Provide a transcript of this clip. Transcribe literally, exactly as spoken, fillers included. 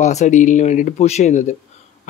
Barca ഡീലിന് വേണ്ടിയിട്ട് push ചെയ്യുന്നത്.